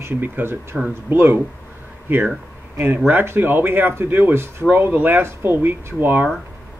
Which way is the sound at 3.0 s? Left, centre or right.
Right.